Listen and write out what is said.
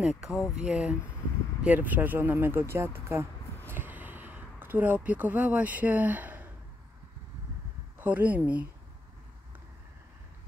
Nekowie, pierwsza żona mego dziadka, która opiekowała się chorymi.